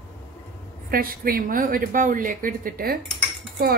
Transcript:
Fresh cream ഒരു ബൗളിലേക്ക് എടുത്തിട്ട് 4.